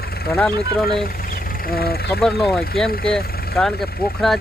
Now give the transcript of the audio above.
ઘણા મિત્રોને ખબર ન હોય, કેમ કે કારણ કે પોખરાજ.